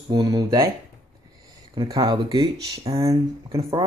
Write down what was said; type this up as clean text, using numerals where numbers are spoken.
Worn them all day. Gonna cut out the gooch and I'm gonna fry.